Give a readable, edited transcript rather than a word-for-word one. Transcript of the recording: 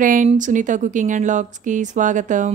Friends, Sunitha cooking and వ్లాగ్స్కి స్వాగతం.